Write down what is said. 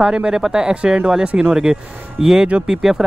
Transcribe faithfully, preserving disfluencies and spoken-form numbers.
सारे मेरे पता है एक्सीडेंट वाले सीन हो रहे। ये जो P P F.